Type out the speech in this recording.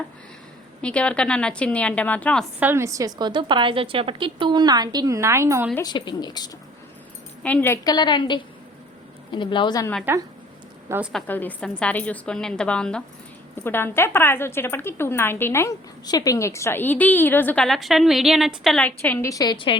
మీకు ఎవరికైనా నచ్చింది అంటే మాత్రం అస్సలు మిస్ చేసుకోవద్దు. ప్రైస్ వచ్చేటప్పటికి 299 only, shipping extra. And red colour అండి. ఇది బ్లౌజ్ అనమాట. బ్లౌజ్ పక్కకు తీస్తాను. శారీ చూసుకోండి ఎంత బాగుందో. ఇప్పుడు అంతే, ప్రైస్ వచ్చేటప్పటికి 299, shipping extra. ఇది ఈరోజు కలెక్షన్. వీడియో నచ్చితే లైక్ చేయండి, షేర్ చేయండి.